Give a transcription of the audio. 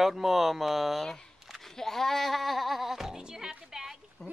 Mama. Did you have the bag?